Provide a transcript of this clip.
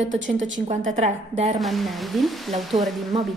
1853 da Herman Melville, l'autore di Moby.